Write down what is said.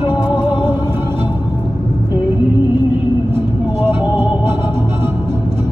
Querido amor.